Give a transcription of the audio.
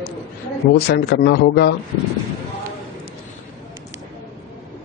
वो सेंड करना होगा।